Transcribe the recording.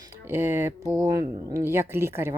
Як лікар.